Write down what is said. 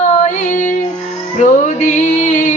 প্রদীপ।